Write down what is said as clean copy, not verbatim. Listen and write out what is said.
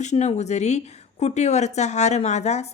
कृष्ण उजरी, खुटीवरचा हार माझा.